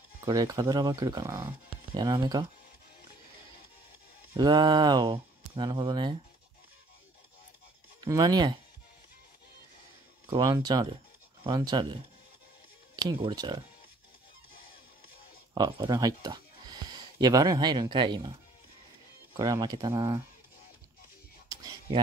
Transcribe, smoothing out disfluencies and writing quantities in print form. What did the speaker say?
これ、カドラバ来るかな。ヤナメか。うわーお。なるほどね。間に合い。これワンチャンある。ワンチャンある。キング折れちゃう。あ、バルーン入った。いや、バルーン入るんかい、今。これは負けたな。いや。